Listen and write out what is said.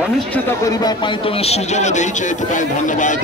ଅନୁଷ୍ଠିତ କରିବା ପାଇଁ ତୁମେ ସୁଯୋଗ ଦେଇଛ, ଏଥିପାଇଁ ଧନ୍ୟବାଦ।